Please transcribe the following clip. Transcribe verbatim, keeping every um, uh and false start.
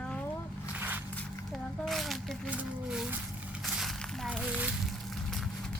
แล้ว แล้วก็จะไปดู ใบ